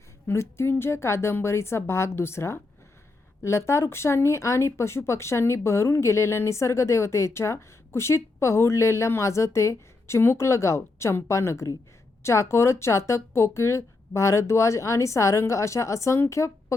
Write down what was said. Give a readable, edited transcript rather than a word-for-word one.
मृत्युंजय कादंबरीचा भाग दुसरा. लतावृक्षांनी आणि पशुपक्ष्यांनी बहरून गेलेल्या निसर्गदेवतेच्या कुशीत पहुडलेलं माझं ते चिमुकलं गाव चंपानगरी. चाकोर, चातक, कोकिळ, भारद्वाज आणि सारंग अशा असंख्य.